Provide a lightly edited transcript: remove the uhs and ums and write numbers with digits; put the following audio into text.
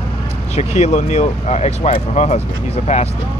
Shaquille O'Neal ex-wife and her husband. He's a pastor.